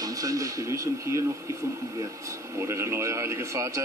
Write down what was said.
Kann sein, welche Lösung hier noch gefunden wird. Oder der neue Heilige Vater.